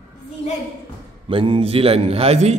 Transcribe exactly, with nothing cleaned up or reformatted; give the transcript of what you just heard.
منزلا. منزلا. هذه.